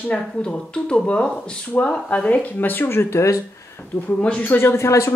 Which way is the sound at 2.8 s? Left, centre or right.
Left.